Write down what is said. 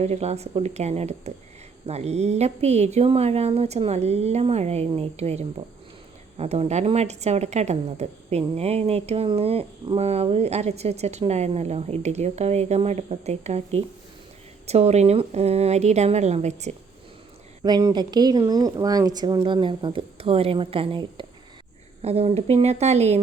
ഒരു ഗ്ലാസ് കുടിക്കാനെടുത്ത്. നല്ല പെരുമഴ എന്ന് വെച്ചാൽ നല്ല മഴ എഴുന്നേറ്റ് വരുമ്പോൾ. അതുകൊണ്ടാണ് മടിച്ചവിടെ കിടന്നത്. പിന്നെ എഴുന്നേറ്റ് വന്ന് മാവ് അരച്ച് വെച്ചിട്ടുണ്ടായിരുന്നല്ലോ, ഇഡ്ഡലിയൊക്കെ വേഗം അടുപ്പത്തേക്കാക്കി. ചോറിനും അരിയിടാൻ വെള്ളം വെച്ച്. വെണ്ടയ്ക്ക ഇരുന്ന് വാങ്ങിച്ചു കൊണ്ട് വന്നിരുന്നത് തോരൻ വെക്കാനായിട്ട്. അതുകൊണ്ട് പിന്നെ തലേന്ന്.